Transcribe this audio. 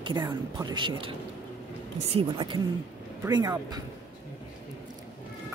It out and polish it and see what I can bring up.